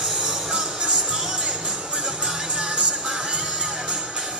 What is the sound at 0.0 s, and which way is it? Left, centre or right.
Music, centre.